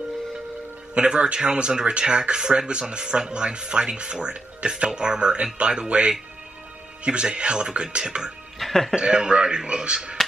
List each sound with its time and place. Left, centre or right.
0.9 s speech: right
8.5 s music: centre
8.9 s speech: centre